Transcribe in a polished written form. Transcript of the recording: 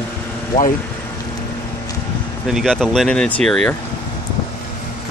White. Then you got the linen interior.